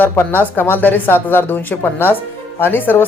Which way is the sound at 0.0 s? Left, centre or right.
Left.